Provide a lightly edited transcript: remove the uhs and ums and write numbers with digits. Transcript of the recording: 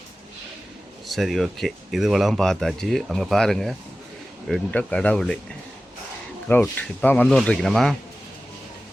சரி, ஓகே, இதுவெல்லாம் பார்த்தாச்சு. அங்கே பாருங்கள், ரெண்ட கடவுளே, க்ரௌட் இப்போ வந்து கொண்டிருக்கணுமா.